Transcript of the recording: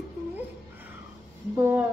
But